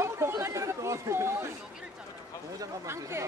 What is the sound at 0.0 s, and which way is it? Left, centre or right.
Chatter, right.